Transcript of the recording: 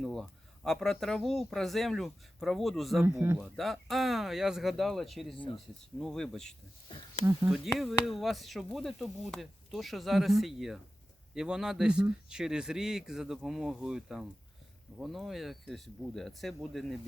А про траву, про землю, про воду забула. Да? А, я згадала через місяць. Ну, вибачте. Тоді у вас що буде, то буде. То, що зараз і є. І вона десь через рік за допомогою там, воно якось буде, а це буде не.